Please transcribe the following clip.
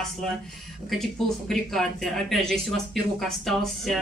Масло, какие-то полуфабрикаты. Опять же, если у вас пирог остался,